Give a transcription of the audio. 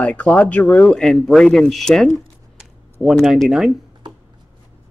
Claude Giroux and Brayden Schenn, 199.